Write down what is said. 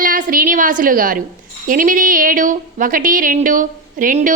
శ్రీనివాసులు గారు 87122.